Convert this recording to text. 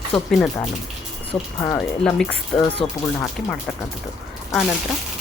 ಸೊಪ್ಪಿನ ದಾಲು, ಸೊಪ್ಪು ಎಲ್ಲ ಮಿಕ್ಸ್ ಸೊಪ್ಪುಗಳನ್ನ ಹಾಕಿ ಮಾಡ್ತಕ್ಕಂಥದ್ದು. ಆನಂತರ.